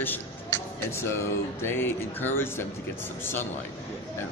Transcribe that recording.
And so they encourage them to get some sunlight. And